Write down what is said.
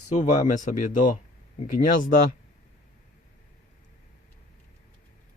Wsuwamy sobie do gniazda.